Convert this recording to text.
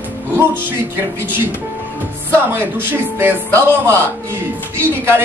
Лучшие кирпичи, самая душистая солома и великолепная.